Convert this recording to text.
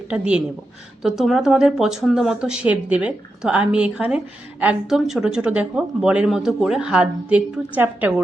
দিয়ে নেব। তো তোমরা তোমাদের পছন্দ মতো শেপ দেবে। তো আমি এখানে একদম ছোট ছোট দেখো বলের মতো করে হাত দিয়ে একটু চ্যাপটা করে।